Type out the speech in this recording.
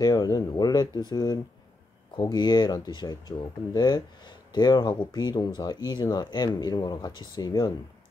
There는 원래 뜻은 거기에 란 뜻이라 했죠. 근데 there하고 비동사 is나 am 이런 거랑 같이 쓰이면